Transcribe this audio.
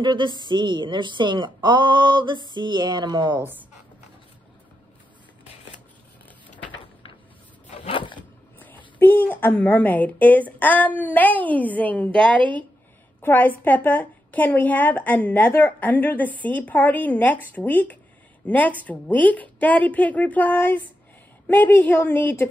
The sea, and they're seeing all the sea animals. Being a mermaid is amazing, Daddy, cries Peppa. Can we have another under the sea party next week? Next week, Daddy Pig replies. Maybe he'll need to